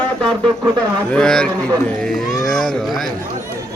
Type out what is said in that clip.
তার দক্ষতার হাত। আর কি।